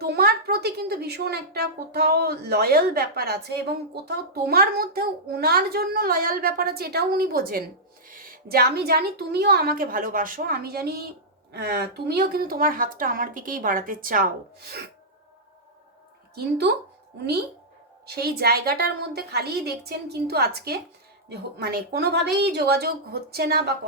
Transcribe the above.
তোমার প্রতি কিন্তু ভীষণ একটা কোথাও লয়াল ব্যাপার আছে এবং কোথাও তোমার মধ্যেও ওনার জন্য লয়াল ব্যাপার আছে, এটাও উনি বোঝেন যে আমি জানি তুমিও আমাকে ভালোবাসো, আমি জানি তুমিও কিন্তু তোমার হাতটা আমার দিকেই বাড়াতে চাও। কিন্তু উনি সেই জায়গাটার মধ্যে খালিই দেখছেন কিন্তু আজকে মানে কোনোভাবেই যোগাযোগ হচ্ছে না বা।